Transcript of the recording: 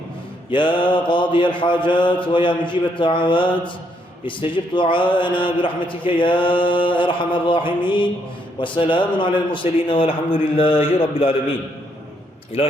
Ya qadiyel hacat ve ya mücibet davat. İstecib duaena birahmetike ya erhamer rahimin. Ve selamun alel murselin velhamdülillahi rabbil alemin.